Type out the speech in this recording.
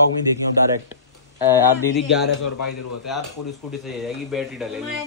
देखिए डायरेक्ट। यार दीदी 1100 रुपये की जरूरत है यार, पूरी स्कूटी सही हो जाएगी, बैटरी डलेगी।